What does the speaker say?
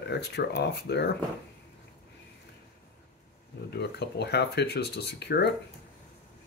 Extra off there. We'll do a couple half hitches to secure it.